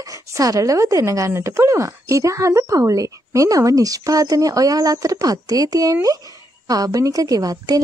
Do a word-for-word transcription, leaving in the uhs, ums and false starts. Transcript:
සරලව දැනගන්නට පුළුවන්. ඉරහඳ පවුලේ මේ නව නිෂ්පාදනය ඔයාලා අතට පත් වී තියෙන්නේ කාබනික ගෙවත්තෙන්.